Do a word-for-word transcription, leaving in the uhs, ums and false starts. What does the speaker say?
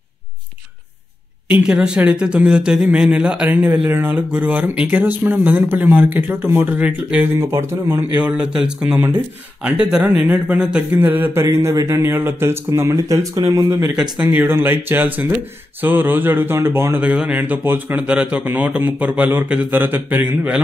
ఇంకే రోజు అయితే తొమ్మిదో తేదీ మే నెల రెండు వేల ఇరవై నాలుగు గురువారం. ఇంకే రోజు మనం మదనపల్లి మార్కెట్లో టొమాటో రేట్లు ఏ విధంగా పడుతున్నాయో మనం ఏ వాళ్ళలో తెలుసుకుందామండి. అంటే ధర నిన్నటిపైన తగ్గిందా లేదా పెరిగిందా వీటిని ఏ వాళ్ళలో తెలుసుకుందామండి. తెలుసుకునే ముందు మీరు ఖచ్చితంగా ఈ వీడియోని లైక్ చేయాల్సిందే. సో రోజు అడుగుతా ఉంటే బాగుండదు కదా. నేనుతో పోల్చుకునే ధర అయితే ఒక నూట ముప్పై రూపాయల వరకు అయితే ధర అయితే పెరిగింది. వేల.